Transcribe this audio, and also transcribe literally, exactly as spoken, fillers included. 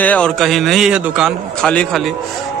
है और कहीं नहीं है दुकान, खाली खाली।